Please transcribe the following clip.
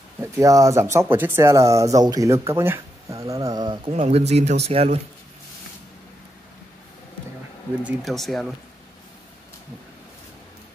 Thì giảm sóc của chiếc xe là dầu thủy lực các bác nhé. Nó là cũng là nguyên zin theo xe luôn. Nguyên zin theo xe luôn.